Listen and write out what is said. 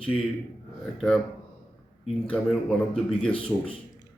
একটা ইনকামের one of the biggest source.